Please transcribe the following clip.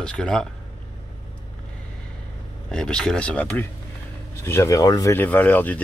Parce que là, ça va plus. Parce que j'avais relevé les valeurs du